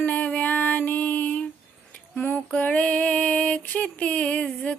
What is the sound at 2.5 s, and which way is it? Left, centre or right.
Female singing, left.